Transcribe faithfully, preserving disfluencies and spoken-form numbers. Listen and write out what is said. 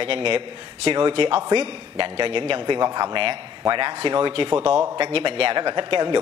Doanh nghiệp, Synology Office dành cho những nhân viên văn phòng nè. Ngoài ra Synology Photo, các nhiếp ảnh gia rất là thích cái ứng dụng.